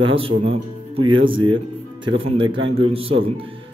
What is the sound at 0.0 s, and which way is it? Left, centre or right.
Speech, right.